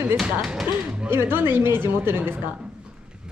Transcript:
ですか？今どんなイメージ持ってるんですか？